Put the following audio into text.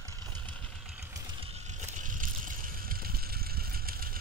(no speech)